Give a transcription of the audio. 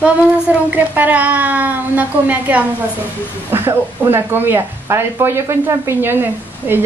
Vamos a hacer un crepe para una comida que vamos a hacer. Una comida para el pollo con champiñones.